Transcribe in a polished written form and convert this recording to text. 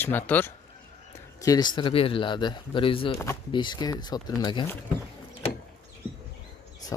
Motor kelishtirib beriladi. 105 ga sotilmagan.